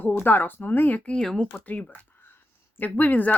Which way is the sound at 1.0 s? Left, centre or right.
Left.